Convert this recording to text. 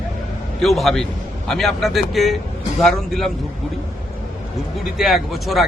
কেউ ভাবেনি। আমি আপনাদেরকে উদাহরণ দিলাম ধূপগুড়ি। ধূপগুড়িতে এক বছর আগে।